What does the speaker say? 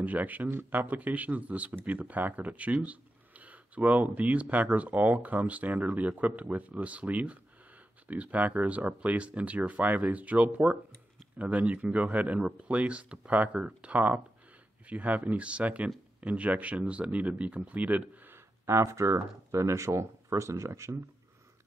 Injection applications, this would be the packer to choose. So, well, these packers all come standardly equipped with the sleeve. So these packers are placed into your 5/8 drill port, and then you can go ahead and replace the packer top if you have any second injections that need to be completed after the initial first injection.